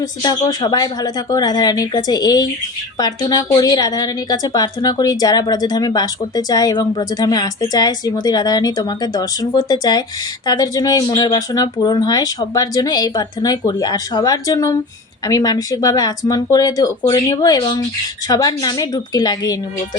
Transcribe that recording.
সুস্থ থাকো, সবাই ভালো থাকো। রাধারানীর কাছে এই প্রার্থনা করি, রাধারানীর কাছে প্রার্থনা করি, যারা ব্রজধামে বাস করতে চায় এবং ব্রজধামে আসতে চায়, শ্রীমতী রাধারানী তোমাকে দর্শন করতে চায়, তাদের জন্য এই মনের বাসনা পূরণ হয়। সবার জন্য এই প্রার্থনাই করি। আর সবার জন্য আমি মানসিকভাবে আচমন করে করে নেব এবং সবার নামে ডুবকি লাগিয়ে নেব। তো।